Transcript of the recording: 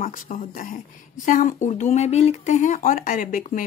Marks का होता है। इसे हम उर्दू में भी लिखते हैं और अरबिक में।